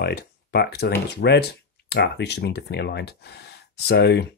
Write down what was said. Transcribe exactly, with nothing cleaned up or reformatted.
Back to, I think it's red. Ah, these should have been differently aligned. So.